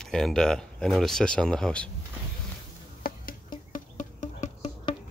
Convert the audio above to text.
And I noticed this on the house.